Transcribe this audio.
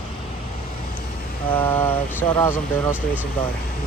Все разом 98 доларів.